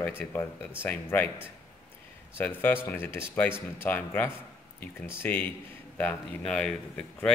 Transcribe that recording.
By at the same rate. So the first one is a displacement time graph. You can see that you know that the